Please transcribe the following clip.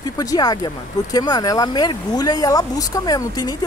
Pipa de águia, mano. Porque, mano, ela mergulha e ela busca mesmo. Não tem nem